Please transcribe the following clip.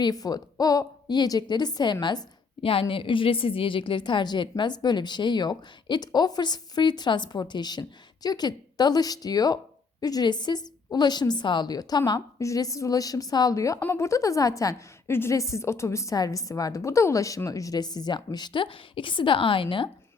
Free food. O yiyecekleri sevmez. Yani ücretsiz yiyecekleri tercih etmez. Böyle bir şey yok. It offers free transportation. Diyor ki dalış diyor ücretsiz ulaşım sağlıyor. Tamam, ücretsiz ulaşım sağlıyor ama burada da zaten ücretsiz otobüs servisi vardı. Bu da ulaşımı ücretsiz yapmıştı. İkisi de aynı.